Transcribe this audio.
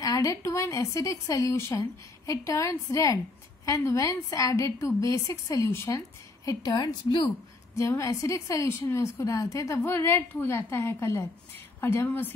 Added to an acidic solution, it turns red, and when added to basic solution, it turns blue. जब हम acidic solution में उसको डालते हैं तब वो रेड हो जाता है कलर, और जब हम उसके